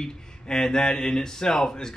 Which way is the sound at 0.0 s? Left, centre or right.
Centre.